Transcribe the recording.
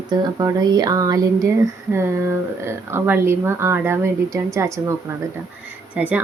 അപ്പോൾ അവിടെ ഈ ആലിന്റെ വള്ളിമ ആടാൻ വേണ്ടിയിട്ടാണ് ചാച്ച നോക്കണത് കേട്ടോ. ചാച്ച.